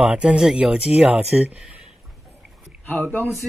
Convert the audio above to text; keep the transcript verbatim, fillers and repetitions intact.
哇，真是有机又好吃。好东西。